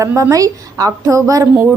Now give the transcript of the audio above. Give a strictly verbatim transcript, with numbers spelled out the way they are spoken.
ప్రారంభమై అక్టోబర్ మూడు.